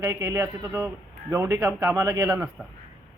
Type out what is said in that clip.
काही केली असती तर तो गवंडी काम कामाला गेला नसता.